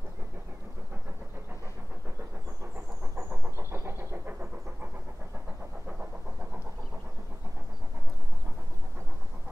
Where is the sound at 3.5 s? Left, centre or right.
Right.